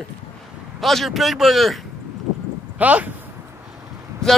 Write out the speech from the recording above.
How's your pig burger? Huh? Is that